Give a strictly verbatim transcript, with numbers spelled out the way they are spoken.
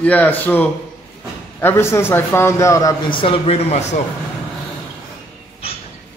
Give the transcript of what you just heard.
Yeah, so ever since I found out, I've been celebrating myself.